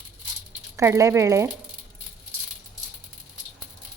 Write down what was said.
ಕಡಲೆಬೇಳೆ.